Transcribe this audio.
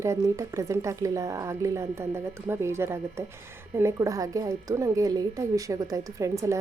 ಅದು ನೀಟಾಗಿ ಪ್ರೆಸೆಂಟ್ ಆಗಲಿಲ್ಲ ಅಂತ ಅಂದಾಗ ತುಂಬ ಬೇಜಾರಾಗುತ್ತೆ. ನೆನ್ನೆ ಕೂಡ ಹಾಗೆ ಆಯಿತು. ನನಗೆ ಲೇಟಾಗಿ ವಿಷಯ ಗೊತ್ತಾಯಿತು. ಫ್ರೆಂಡ್ಸ್ ಎಲ್ಲ.